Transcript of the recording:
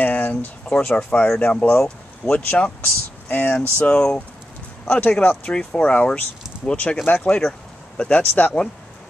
And of course our fire down below, wood chunks. And so ought to take about 3-4 hours. We'll check it back later. But that's that one.